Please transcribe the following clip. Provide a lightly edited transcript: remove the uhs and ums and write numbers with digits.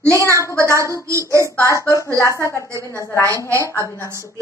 लेकिन आपको बता दूं कि इस बात पर खुलासा करते हुए नजर आए हैं अभिनव शुक्ला।